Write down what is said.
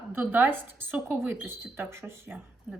Додасть соковитості. Так, щось я не